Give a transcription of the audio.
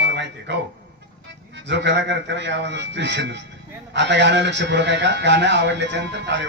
मला माहितीये का हो? जो कलाकार त्याला काय आवाजाचं टेन्शन नसतं. आता गाणं लक्षपूर्वक आहे का? गाणं आवडल्याच्या नंतर टाळी.